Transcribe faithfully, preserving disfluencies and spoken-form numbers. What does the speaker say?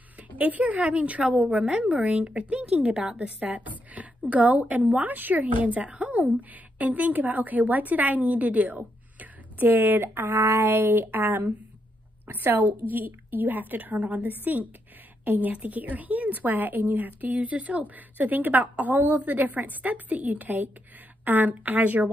If you're having trouble remembering or thinking about the steps, go and wash your hands at home and think about, okay, what did I need to do? Did I, um, so you, you have to turn on the sink and you have to get your hands wet and you have to use the soap. So think about all of the different steps that you take, um, as you're